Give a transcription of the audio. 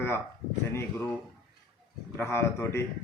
శని గురువు గ్రహాలతోటి.